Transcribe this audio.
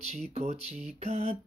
ちこちか。